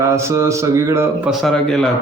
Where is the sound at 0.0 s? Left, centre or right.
Centre.